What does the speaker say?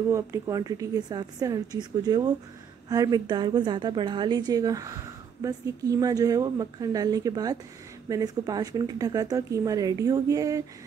वो अपनी क्वांटिटी के हिसाब से हर चीज़ को जो है वो हर मिकदार को ज़्यादा बढ़ा लीजिएगा। बस ये कीमा जो है वो मक्खन डालने के बाद मैंने इसको 5 मिनट ढका था और कीमा रेडी हो गया है।